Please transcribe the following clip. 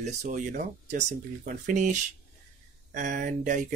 So just simply click on finish, and you